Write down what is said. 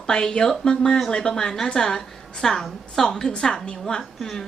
ไปเยอะมากๆเลยประมาณน่าจะ2 ถึง 3 นิ้วอะ